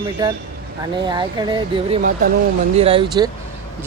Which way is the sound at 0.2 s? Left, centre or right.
Centre.